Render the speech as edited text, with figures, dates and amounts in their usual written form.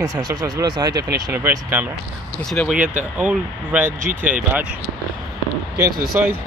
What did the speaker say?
Sensors as well as a high definition reverse camera. You can see that we get the all red GTA badge. Getting to the side,